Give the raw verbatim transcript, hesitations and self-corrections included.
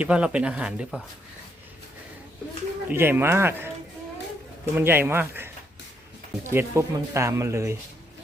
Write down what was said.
คิดว่าเราเป็นอาหารหรือเปล่า ตัวใหญ่มาก ตัวมันใหญ่มาก เกียดปุ๊บมันตามมาเลย